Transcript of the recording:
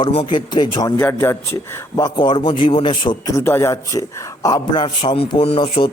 কর্মক্ষেত্রে ঝঞ্ঝাট যাচ্ছে বা কর্মজীবনে শত্রুতা যাচ্ছে, আপনার সম্পূর্ণ।